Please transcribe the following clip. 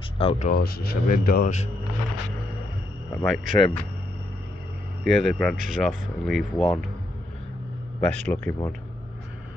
Outdoors and some indoors. I might trim the other branches off and leave one best looking one.